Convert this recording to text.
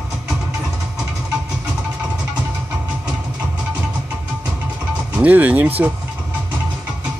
Не ленимся.